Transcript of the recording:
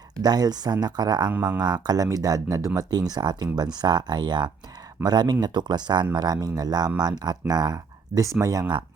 Dahil sa nakaraang mga kalamidad na dumating sa ating bansa ay maraming natuklasan, maraming nalaman at na dismaya nga.